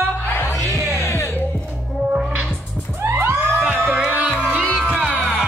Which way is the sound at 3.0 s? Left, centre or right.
Right.